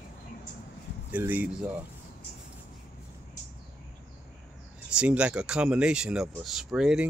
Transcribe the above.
The leaves are. Seems like a combination of a spreading.